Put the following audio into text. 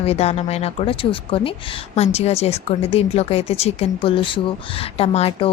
విధానమైనా కూడా చూసుకొని మంచిగా చేసుకోండి. దీంట్లోకి అయితే చికెన్ పులుసు, టమాటో.